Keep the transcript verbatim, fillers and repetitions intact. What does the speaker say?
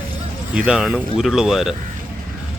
ഇതാണ് ഉരുളുവാര.